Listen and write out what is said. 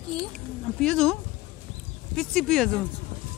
কি? পেঁয়াজু, পিচ্ছি পেঁয়াজু।